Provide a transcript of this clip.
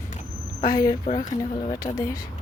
বাইরের পুরাখানি হলো বেটাদের।